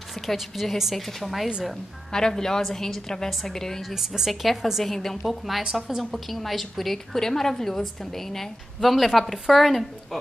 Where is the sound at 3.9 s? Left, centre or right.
Centre.